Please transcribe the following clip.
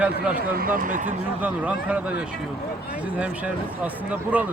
Heykeltıraşlarından Metin Yurdanur Ankara'da yaşıyor. Sizin hemşehriniz aslında buralı.